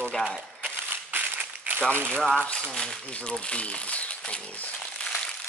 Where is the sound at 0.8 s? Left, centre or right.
Right.